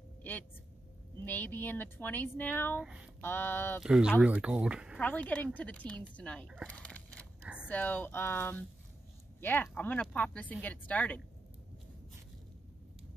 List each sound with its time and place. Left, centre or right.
0.2 s a sound: centre
1.2 s speech: centre
2.8 s speech: centre
3.2 s speech: centre
3.8 s speech: centre
5.0 s speech: centre
6.5 s a sound: centre
7.6 s speech: centre